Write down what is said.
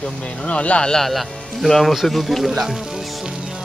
Più o meno, no, là, là, là. Eravamo seduti là. Sì.